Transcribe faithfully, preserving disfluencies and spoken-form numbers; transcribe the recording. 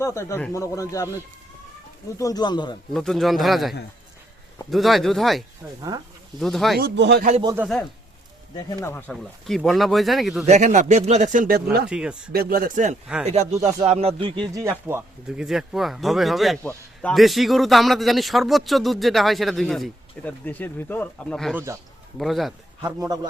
তাই তো মনে করেন যে আপনি নতুন জোয়ান ধরেন। নতুন জন ধরা যায়। হ্যাঁ। দুধ হয়, দুধ হয়? হ্যাঁ, দুধ হয়। দুধ বয় খালি বলতেছেন, দেখেন না ভাষাগুলা। কি বন্যা বয়ে যায় নাকি দুধ? দেখেন না বেদগুলা দেখছেন, বেদগুলা? না, ঠিক আছে। বেদগুলা দেখছেন? হ্যাঁ। এটা দুধ আছে আপনার দুই কেজি এক পোয়া। দুই কেজি এক পোয়া হবে? হবে। দুই কেজি এক পোয়া। তা দেশি গরু তো আমরা তো জানি সর্বোচ্চ দুধ যেটা হয় সেটা দুই কেজি। এটা দেশের ভিতর আপনার বড় জাত, বড় জাত। হাড় মোটাগুলো।